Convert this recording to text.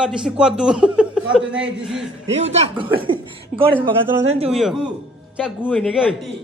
This is कद्दु। कद्दु नै, this is Gyaun Ganesh भगवान चलाउँछ नि त्यो उयो। त्यहाँ गु होइन क्या।